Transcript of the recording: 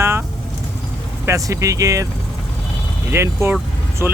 প্যাসিফিকের raincoat চলে।